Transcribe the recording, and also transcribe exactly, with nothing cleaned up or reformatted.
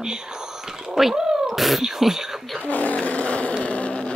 Ой.